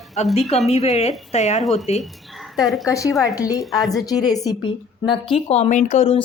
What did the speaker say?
अगदी कमी वेळेत तयार होते. तर कशी वाटली आजची रेसिपी नक्की कॉमेंट करून.